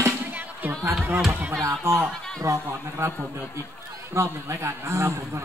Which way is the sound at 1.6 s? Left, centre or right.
Right.